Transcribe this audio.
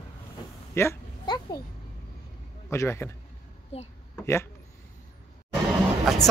Yeah? Lovely. What do you reckon? Yeah. Yeah? At